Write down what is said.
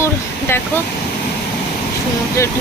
দেখো সমুদ্রের।